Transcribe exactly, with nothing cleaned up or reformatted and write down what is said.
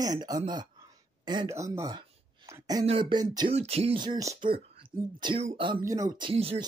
And um, uh, and um, uh, and there have been two teasers for two um, you know, teasers.